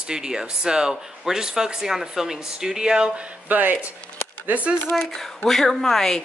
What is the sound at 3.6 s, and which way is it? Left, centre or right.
Speech, right.